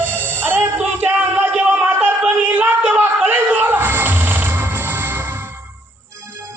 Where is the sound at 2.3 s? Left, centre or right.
Right.